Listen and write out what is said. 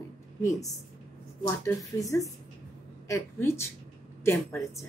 Means water freezes at which temperature.